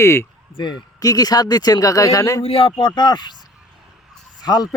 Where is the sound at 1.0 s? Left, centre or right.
Left.